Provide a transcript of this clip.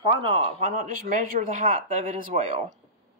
Why not? Why not just measure the height of it as well?